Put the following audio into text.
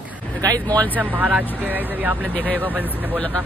तो guys mall से हम बाहर आ चुके हैं। गाइस अभी आपने देखा ही होगा, वंश ने बोला था।